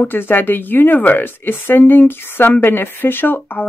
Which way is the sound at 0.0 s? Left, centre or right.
Left.